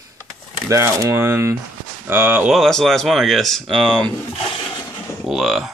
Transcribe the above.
That one. Well, that's the last one, I guess. We'll